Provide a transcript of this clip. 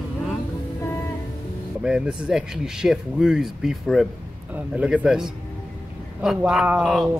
Oh man, this is actually Chef Wu's beef rib. Amazing. And look at this. Oh wow.